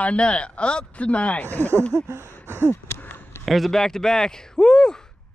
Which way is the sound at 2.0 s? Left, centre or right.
Right.